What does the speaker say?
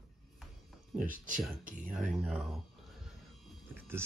There's Chunky, I know. Look at this.